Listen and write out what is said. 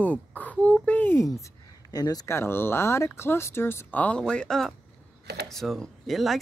Cool beans. And it's got a lot of clusters all the way up. So it likes.